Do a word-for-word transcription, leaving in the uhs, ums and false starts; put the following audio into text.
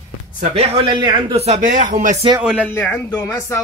صباحه للي عنده صباح ومساءه للي عنده مساء.